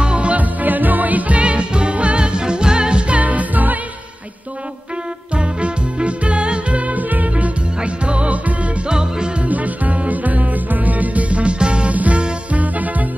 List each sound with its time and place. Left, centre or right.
0.0 s music: right
3.2 s music: right
5.3 s music: right
8.8 s music: right
9.5 s music: right
11.9 s music: right